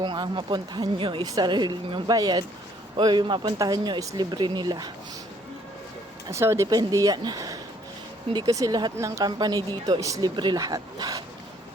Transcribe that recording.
Kung ang mapuntahan nyo is sarili nyo bayad or yung mapuntahan nyo is libre nila. So, depende yan. Hindi kasi lahat ng company dito is libre lahat.